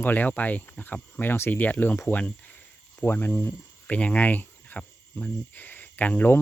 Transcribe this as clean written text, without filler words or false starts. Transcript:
ก็แล้วไปนะครับ ไม่ต้องซีเรียสเรื่องพรวน พรวนมันเป็นยังไงนะครับ มัน การล้ม